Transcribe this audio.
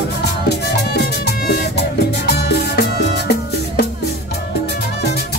(no speech)